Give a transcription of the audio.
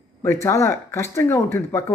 మరి చాలా కష్టంగా ఉంటుంది పక్క.